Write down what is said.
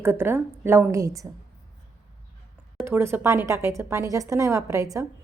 एकत्र लावून घ्यायचं. थोडंसं पाणी टाकायचं, पाणी जास्त नाही वापरायचं.